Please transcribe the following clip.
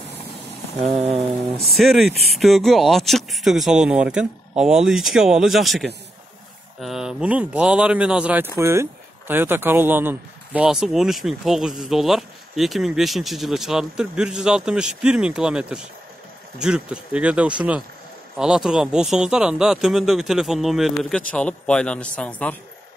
Серый түстөгү, ачык түстөгү салону бар экен. Абалы, ички абалы жакшы экен. Мунун бааларын мен азыр айтып коеюн. Toyota Corolla'нын баасы 13 900 доллар, 2005 жылы чыгарылыптыр, 161 000 километр жүрүптүр. Эгерде ушуну ала турган болсоңуздар, анда төмөндөгү телефон номерлерге чалып байланышсаңыздар.